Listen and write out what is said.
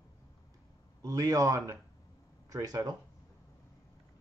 Leon Draisaitl.